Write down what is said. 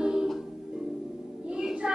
I